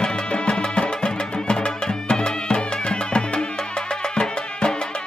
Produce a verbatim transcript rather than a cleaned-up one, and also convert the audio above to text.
(no speech)